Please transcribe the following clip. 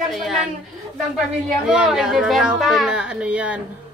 Ayan. Ng pamilya mo, Ayan, ibebenta. na ano yan.